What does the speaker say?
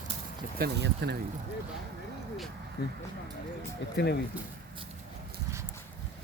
எத்தனை எத்தனை வீடு? எத்தனை வீடு?